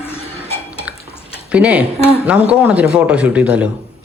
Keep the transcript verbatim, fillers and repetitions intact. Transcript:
പിന്നെ നമുക്ക് ഓണത്തിന് ഫോട്ടോഷൂട്ട് ചെയ്താലോ?